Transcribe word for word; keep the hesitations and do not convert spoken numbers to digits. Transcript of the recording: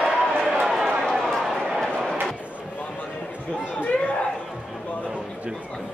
Dziecko.